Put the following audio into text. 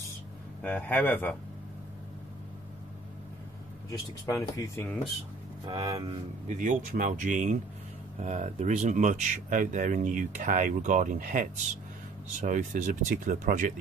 However, I'll just explain a few things. With the Ultramel gene, there isn't much out there in the UK regarding hets. So if there's a particular project that